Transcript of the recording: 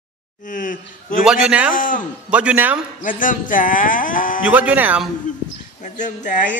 You what your name? What your name? แม่ส้มจ๋า You what your name? แม่ส้มจ๋า